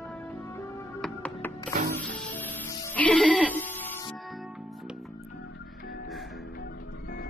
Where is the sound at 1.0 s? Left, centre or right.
Centre.